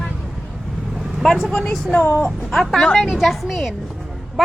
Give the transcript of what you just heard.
Banso ko ni Snow. Ah, Tanner ni Jasmine.